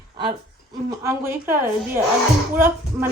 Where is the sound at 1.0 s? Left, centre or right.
Centre.